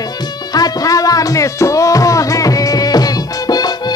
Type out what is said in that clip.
हथवा में सो है।